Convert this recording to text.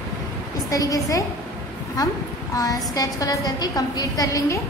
इस तरीके से हम स्केच कलर करके कंप्लीट कर लेंगे।